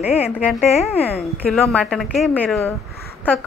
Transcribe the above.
ఎందుకంటే కిలో మటన్కి మీరు తక్కువ.